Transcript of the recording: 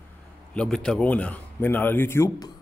لو بتتابعونا من على اليوتيوب.